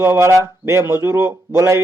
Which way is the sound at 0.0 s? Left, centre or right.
Right.